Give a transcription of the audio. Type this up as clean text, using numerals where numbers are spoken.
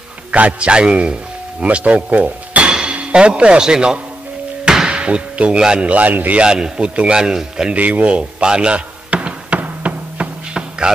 Kajang Mestaka. Apa Sena? Putungan landian, putungan gendewa, panah.